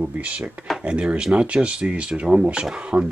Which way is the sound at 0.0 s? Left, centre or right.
Right.